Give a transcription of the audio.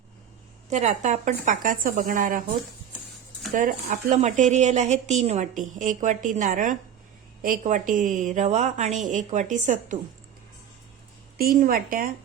तर आता आपण पाकाचं बघणार आहोत. तर आपलं मटेरियल आहे 3 वाटी, 1 वाटी नारळ, 1 वाटी रवा आणि 1 वाटी सत्तू. 3 वाट्या.